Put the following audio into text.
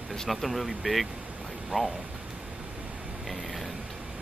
There's nothing really big, like, wrong. And